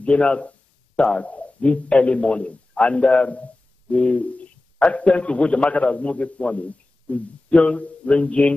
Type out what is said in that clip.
Gainers chart this early morning. And the extent to which the market has moved this morning is still ranging.